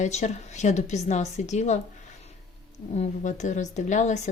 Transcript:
Вечір. Я допізна сиділа, от, роздивлялася.